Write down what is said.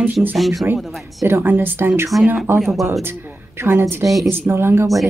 19th century. They don't understand China or the world. China today is no longer what